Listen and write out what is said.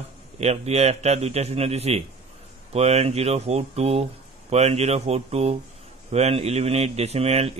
এক দিয়া একটা দুইটা শূন্য দিছি, 0.042, 0.042. When eliminate decimal.